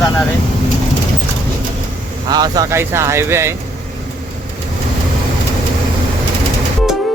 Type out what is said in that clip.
जाणार आहे. हा असा काहीसा हायवे आहे.